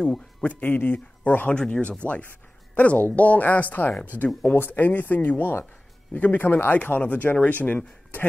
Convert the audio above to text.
With 80 or 100 years of life. That is a long ass time to do almost anything you want. You can become an icon of the generation in 10